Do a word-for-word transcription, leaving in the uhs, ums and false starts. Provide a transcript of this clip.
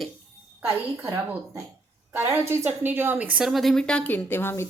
काहीही खराब होत नाही. कारळाची चटणी जेव्हा मिक्सरमध्ये मी टाकीन तेव्हा मी.